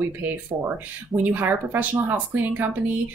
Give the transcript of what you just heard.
We pay for when you hire a professional house cleaning company.